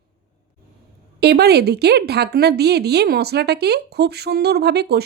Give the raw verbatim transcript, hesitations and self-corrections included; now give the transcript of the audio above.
এবার এদিকে ঢাকনা দিয়ে দিয়ে মশলাটাকে খুব সুন্দরভাবে কষিয়ে।